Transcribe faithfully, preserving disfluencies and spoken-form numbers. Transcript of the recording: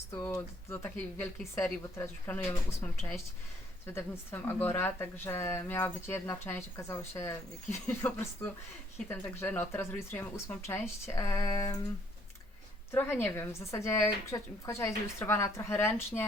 Do, do takiej wielkiej serii, bo teraz już planujemy ósmą część z wydawnictwem Mhm. Agora, także miała być jedna część, okazało się jakimś po prostu hitem, także no teraz rejestrujemy ósmą część. Em, trochę nie wiem, w zasadzie Kocia jest ilustrowana trochę ręcznie.